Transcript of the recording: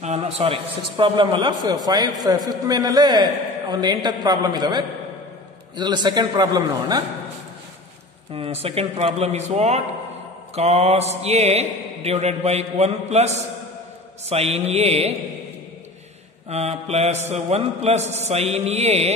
Sorry, six problem ಅಲ್ಲ, fifth ಮೇನಲ್ಲೇ ಒಂದು ಎಂಟತ್ತು ಪ್ರಾಬ್ಲಮ್ ಇದಾವೆ. ಇದರಲ್ಲಿ ಸೆಕೆಂಡ್ ಪ್ರಾಬ್ಲಮ್ ನೋಡೋಣ. Second problem is what? Cos A divided by 1 plus sin A plus 1 plus sin A.